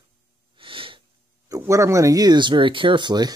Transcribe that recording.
What I'm going to use very carefully